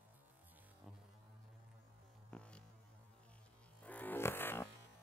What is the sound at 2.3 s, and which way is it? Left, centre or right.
Music, centre.